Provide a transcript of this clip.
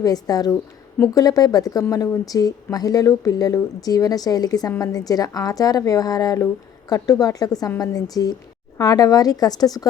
వేస్తారు. ముగ్గులపై బతుకమ్మను ఉంచి మహిళలు, పిల్లలు జీవన శైలికి సంబంధించిన ఆచార వ్యవహారాలు, కట్టుబాట్లకు సంబంధించి ఆడవారి కష్టసుఖ.